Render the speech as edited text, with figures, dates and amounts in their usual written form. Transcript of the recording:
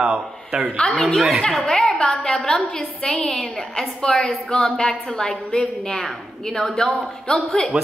30. I mean, you ain't gotta worry about that, but I'm just saying, as far as going back to like live now, you know, don't put.